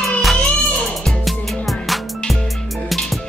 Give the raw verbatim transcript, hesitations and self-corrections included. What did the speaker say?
At the same time.